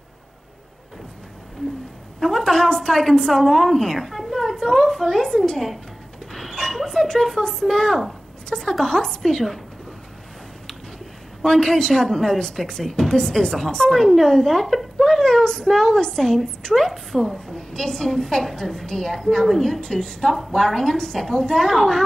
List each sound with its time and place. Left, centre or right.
2.1 s speech: centre
4.1 s a sound: centre
4.6 s a woman's voice: centre
6.5 s a sound: centre
7.3 s speech: centre
8.5 s a sound: centre
8.8 s speech: centre
11.4 s speech: centre
15.0 s speech: centre
16.7 s a woman's voice: centre
17.5 s speech: centre
19.4 s a woman's voice: centre
19.7 s speech: centre